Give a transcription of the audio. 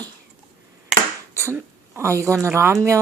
이거는 라면.